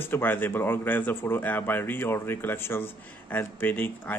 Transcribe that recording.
Customizable. Organize the photo app by reordering collections and pinning